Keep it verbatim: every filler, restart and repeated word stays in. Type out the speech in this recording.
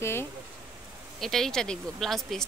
এটারইটা দেখবো blouse piece.